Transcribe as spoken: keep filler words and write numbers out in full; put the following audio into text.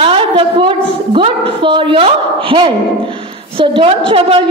Are the foods good for your health? So don't trouble.